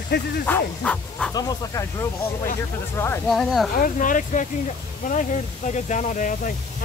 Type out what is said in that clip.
This is insane. It's almost like I drove all the way here for this ride. Yeah, I know. I was not expecting, when I heard like it's down all day, I was like,